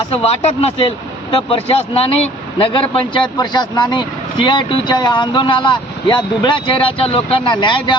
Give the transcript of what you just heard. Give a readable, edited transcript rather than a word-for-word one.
असं वाटत नसेल तर प्रशासनाने, नगरपंचायत प्रशासनाने CITUच्या या आंदोलनाला, या दुबळ्या चेहऱ्याच्या लोकांना न्याय द्यावा.